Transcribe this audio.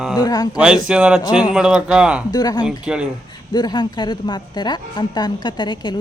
Voice ಏನಾರ change ಮಾಡ್ಬೇಕಾ? ಹಿಂಗ್ ಕೇಳಿ. ದುರಹಂಕಾರದ ಮಾತರ ಅಂತ ಅನ್ಕೋತಾರೆ ಕೆಲವು.